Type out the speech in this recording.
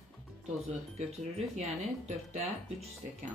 dozu götürürük, yəni 4-də 3 stəkan.